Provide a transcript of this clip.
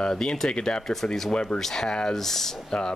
The intake adapter for these Webers has